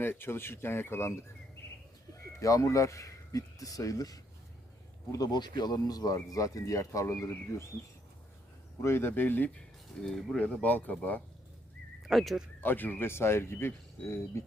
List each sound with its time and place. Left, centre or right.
0.0 s speech: left
2.1 s speech: left
8.8 s speech: left
9.6 s speech: centre
10.3 s speech: centre
12.0 s speech: centre
12.6 s speech: left